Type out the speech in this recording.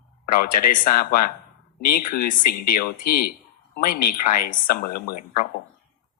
เราจะได้ทราบว่านี้คือสิ่งเดียวที่ไม่มีใครเสมอเหมือนพระองค์